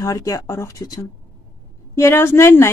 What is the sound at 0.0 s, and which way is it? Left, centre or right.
Speech, left.